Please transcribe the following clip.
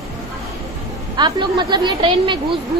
आप लोग मतलब ये ट्रेन में घुस घुस।